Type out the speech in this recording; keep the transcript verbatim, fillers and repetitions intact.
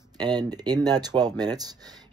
And in that twelve minutes,